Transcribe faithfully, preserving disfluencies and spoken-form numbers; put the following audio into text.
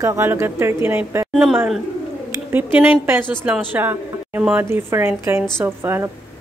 Kakalaga thirty-nine pesos naman, fifty-nine pesos lang siya. Yung mga different kinds of ano,